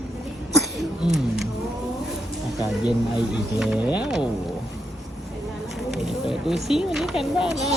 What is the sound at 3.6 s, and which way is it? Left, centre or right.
Speech, centre.